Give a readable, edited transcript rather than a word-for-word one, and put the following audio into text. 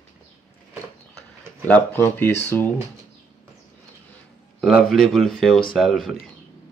L ap pran pye sou ou. L ap vle pou l fè w sa l vle.